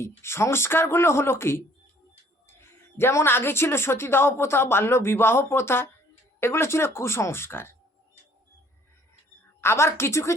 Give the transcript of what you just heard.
সংস্কারগুলো হলো কি, যেমন আগে ছিল সতীদাহ প্রথা, বাল্য বিবাহ প্রথা, এগুলো ছিল কুসংস্কার। আবার কিছু কিছু।